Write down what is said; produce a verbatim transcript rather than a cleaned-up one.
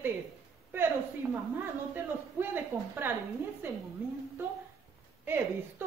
Pero si mamá no te los puede comprar en ese momento, he visto.